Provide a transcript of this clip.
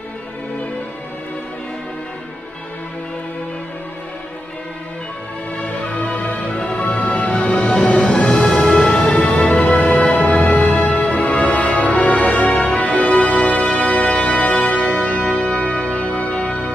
(no speech)